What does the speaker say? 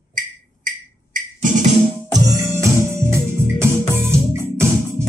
(no speech)